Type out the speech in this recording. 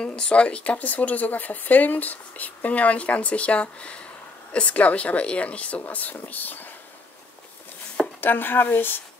Ich glaube, das wurde sogar verfilmt. Ich bin mir aber nicht ganz sicher. Ist, glaube ich, aber eher nicht sowas für mich. Dann habe ich